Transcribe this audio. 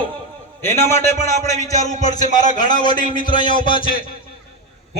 એના માટે પણ આપણે વિચારવું પડશે. મારા ઘણા વડીલ મિત્રો અહીંયા ઉભા છે.